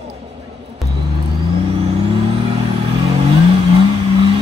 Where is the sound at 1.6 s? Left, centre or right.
Right.